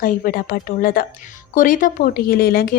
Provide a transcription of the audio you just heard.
கைவிடப்பட்டுள்ளது. குறித்த போட்டியில் இலங்கை